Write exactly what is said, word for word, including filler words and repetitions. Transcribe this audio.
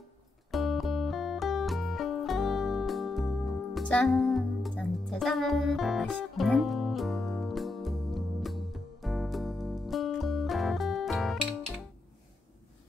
짠, 짠, 짜잔. 맛있는.